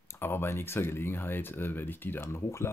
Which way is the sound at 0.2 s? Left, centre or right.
Left.